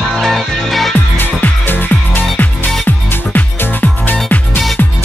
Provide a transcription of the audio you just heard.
(no speech)